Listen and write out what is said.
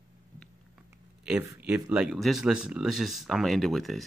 If like, let's just, I'm gonna end it with this.